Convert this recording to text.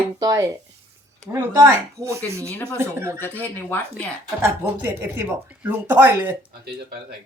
ลุงต้อย ลุงต้อย พูดกันอย่างนี้นะพระสงฆ์บอกจะเทศน์ในวัดเนี่ย พอตัดผมเสร็จ FC บอกลุงต้อยเลย เอาเจ๊จะไปแล้วใส่